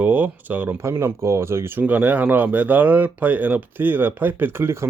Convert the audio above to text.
자, 그럼 파미남 거 저기 중간에 하나 메달, 파이 NFT, 그다음에 파이펫 클릭하면.